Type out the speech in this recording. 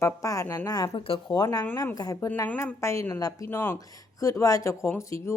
ป้าๆ น้าๆ เพิ่นก็ขอนั่งนำ ก็ให้เพิ่นนั่งนำไปนั่นล่ะพี่น้อง คิดว่าเจ้าของสิอยู่